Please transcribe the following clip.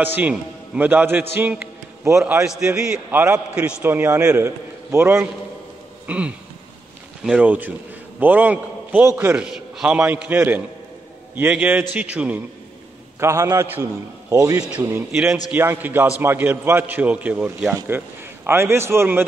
Միասին մտածեցինք, որ այստեղի արաբ քրիստոնեաները, որոնք, ներողութիւն, որոնք փոքր համայնքներ են, եկեղեցի չունին, քահանայ չունին, հովիւ չունին, իրենց կեանքը կազմակերպուած չէ, հոգեւոր կեանքը, այնպէս որ։